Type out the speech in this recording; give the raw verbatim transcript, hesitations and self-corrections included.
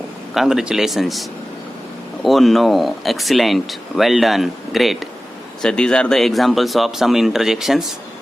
Congratulations. Oh no, excellent, well done, great. So these are the examples of some interjections.